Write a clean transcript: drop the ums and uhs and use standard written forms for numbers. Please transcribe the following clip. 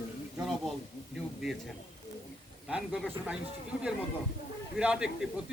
জনবল নিয়োগ দিয়েছেন। ধান গবেষণা ইনস্টিটিউটের মতো বিরাট একটি।